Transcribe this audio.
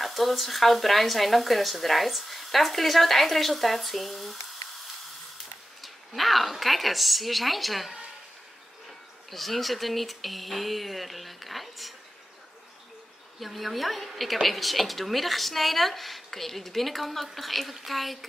Totdat ze goudbruin zijn, dan kunnen ze eruit. Laat ik jullie zo het eindresultaat zien. Nou, kijk eens, hier zijn ze. Zien ze er niet heerlijk uit? Yummy, yummy, yummy. Ik heb eventjes eentje doormidden gesneden. Kunnen jullie de binnenkant ook nog even kijken?